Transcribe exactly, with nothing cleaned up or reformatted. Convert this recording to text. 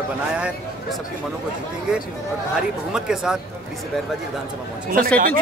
बनाया है, वो सबके मनों को जीतेंगे और भारी बहुमत के साथ डीसी बैरवा जी विधानसभा पहुंचेंगे।